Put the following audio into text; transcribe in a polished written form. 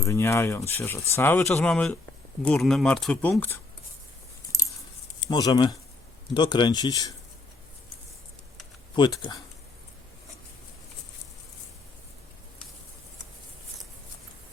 Upewniając się, że cały czas mamy górny martwy punkt, możemy dokręcić płytkę.